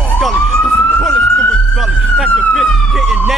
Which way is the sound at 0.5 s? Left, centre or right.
Centre.